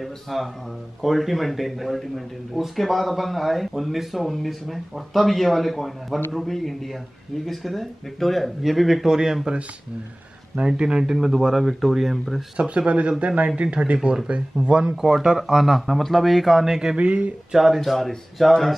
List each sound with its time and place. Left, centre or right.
0.0 s speech: centre
10.7 s speech: centre
12.5 s speech: right; by 16.6 s centre
16.6 s speech: centre
16.9 s speech: right
17.5 s speech: centre
17.7 s speech: centre